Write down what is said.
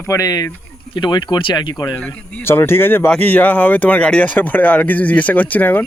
পরে একটু ওয়েট করছি, আর কি করা যাবে। চলো ঠিক আছে, বাকি যা হবে তোমার গাড়ি আসার পরে, আর কিছু জিজ্ঞাসা করছি না এখন।